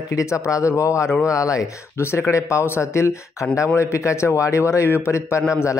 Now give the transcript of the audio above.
किडीचा प्रादुर्भाव आढळून आला आहे. दुसरीकडे पावसातील खंडामुळे पिकाच्या वाढीवरही विपरीत परिणाम झाला.